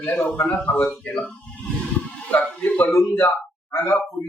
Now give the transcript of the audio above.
लोकांना सावध केला. का तुम्ही पळून जा, हांगा.